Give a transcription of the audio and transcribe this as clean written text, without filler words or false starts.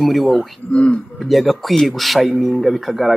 Muri wowe byagakwiye gushininga bikagaragara.